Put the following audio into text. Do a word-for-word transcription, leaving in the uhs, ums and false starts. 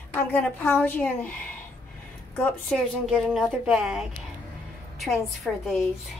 I'm gonna pause you and go upstairs and get another bag. Transfer these.